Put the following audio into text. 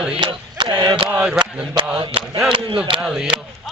Oh. There by rattling bars, down in the valley, oh.